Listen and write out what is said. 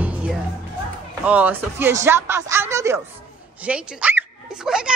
Ó, a Sofia já passou. Ai, meu Deus. Gente, ah, escorregador.